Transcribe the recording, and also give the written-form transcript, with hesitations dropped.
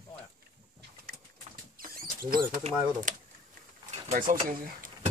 你嗰條七星孖嗰度。嚟收線先。